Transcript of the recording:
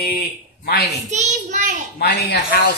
Mining. Steve mining. Mining a house.